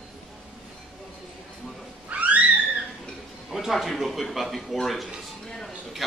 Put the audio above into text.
I want to talk to you real quick about the origins of